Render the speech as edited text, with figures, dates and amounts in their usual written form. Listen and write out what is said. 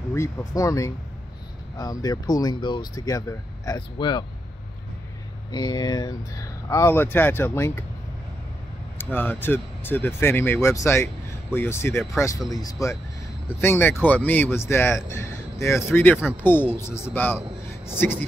reperforming, they're pooling those together as well. And I'll attach a link to the Fannie Mae website where you'll see their press release. But the thing that caught me was that there are three different pools. It's about 60.